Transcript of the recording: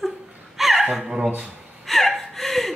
Tak gorąco.